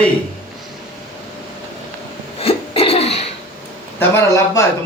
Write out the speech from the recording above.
તમારા લાભમાં તો.